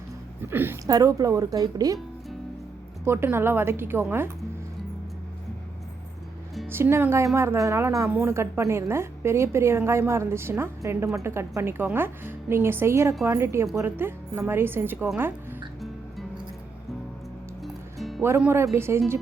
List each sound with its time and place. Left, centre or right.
0.4 s a woman's voice: right
0.9 s a woman's voice: right
3.0 s a woman's voice: right
6.7 s a woman's voice: right
17.6 s music: centre
18.5 s a woman's voice: right